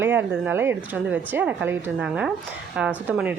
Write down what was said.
இருந்ததுனால எடுத்துகிட்டு வந்து வச்சு அதை கழுவிட்டு இருந்தாங்க, சுத்தம் பண்ணிட்டு.